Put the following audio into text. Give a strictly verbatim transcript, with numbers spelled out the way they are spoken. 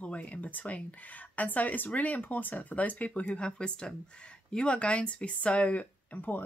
The way in between. And so it's really important for those people who have wisdom. You are going to be so important.